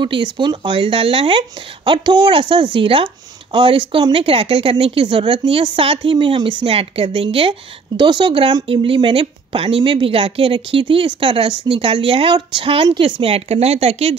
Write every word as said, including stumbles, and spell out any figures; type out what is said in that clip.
Teaspoon oil डालना है और थोड़ा सा ज़ीरा, और इसको हमने क्रैकल करने की ज़रूरत नहीं है। साथ ही में हम इसमें ऐड कर देंगे दो सौ ग्राम इमली मैंने पानी में भिगा के रखी थी, इसका रस निकाल लिया है और छान के इसमें ऐड करना है ताकि।